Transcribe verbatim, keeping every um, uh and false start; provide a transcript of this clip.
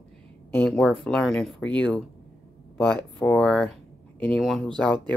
Ain't worth learning for you, but for anyone who's out there.